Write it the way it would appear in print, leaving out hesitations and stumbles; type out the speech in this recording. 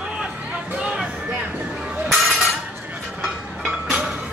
Down.